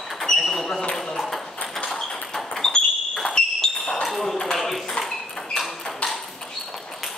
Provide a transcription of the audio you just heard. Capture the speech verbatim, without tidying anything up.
Ay, sumobra, sobra, sorry.